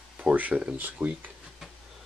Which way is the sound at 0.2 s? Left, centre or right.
Right.